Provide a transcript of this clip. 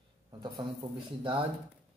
Então tá falando em publicidade.